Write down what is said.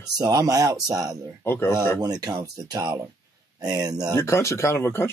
So I'm an outsider. Okay. When it comes to Tyler. And you're country, kind of a country.